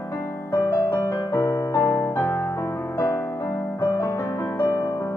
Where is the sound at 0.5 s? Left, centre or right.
Left.